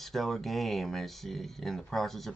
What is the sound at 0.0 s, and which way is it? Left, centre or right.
Speech, centre.